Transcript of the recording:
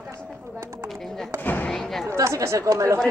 Venga, venga. Esta sí que se come los.